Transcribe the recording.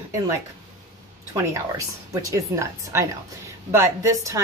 in like 20 hours, which is nuts, I know. But this time